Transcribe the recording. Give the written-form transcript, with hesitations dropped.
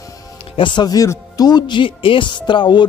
Essa virtude extraordinária.